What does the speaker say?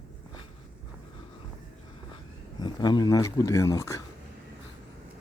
А там і наш будинок.